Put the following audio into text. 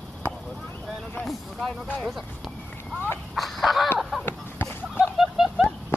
No cae, no cae, no cae.